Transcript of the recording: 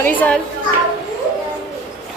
Rizal.